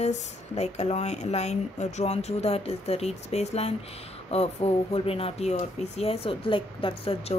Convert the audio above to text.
Like a line drawn through that is the Read's baseline for whole brain RT or PCI. So like that's the